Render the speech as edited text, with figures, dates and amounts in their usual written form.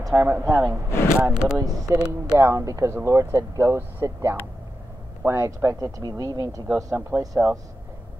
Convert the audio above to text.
Time I'm having. I'm literally sitting down because the Lord said, go sit down, when I expected to be leaving to go someplace else.